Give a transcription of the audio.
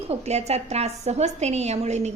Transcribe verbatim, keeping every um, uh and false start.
खोकल्याचा त्रास सहजतेने यामुळे निघून.